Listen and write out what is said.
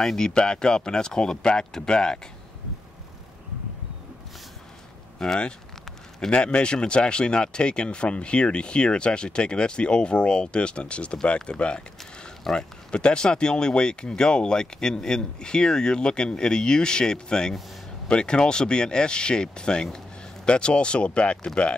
90 back up, and that's called a back-to-back. All right? And that measurement's actually not taken from here to here. It's actually taken, that's the overall distance, is the back-to-back. All right. But that's not the only way it can go. Like in here, you're looking at a U-shaped thing, but it can also be an S-shaped thing. That's also a back-to-back.